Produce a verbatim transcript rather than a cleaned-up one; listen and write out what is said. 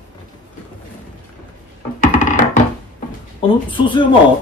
あの、ソースはまあ。